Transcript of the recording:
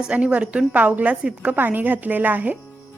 आणि वरतून पाव ग्लास इतकं पाणी घातलेलं आहे.